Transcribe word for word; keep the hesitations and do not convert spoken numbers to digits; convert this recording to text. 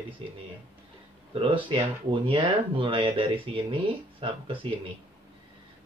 Di sini. Terus yang U-nya mulai dari sini sampai ke sini.